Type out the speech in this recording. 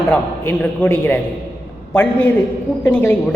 இன்று கூடுகிறது. பல்வேறு கூட்டணிகளை.